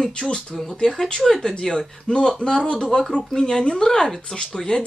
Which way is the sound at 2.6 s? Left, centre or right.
Left.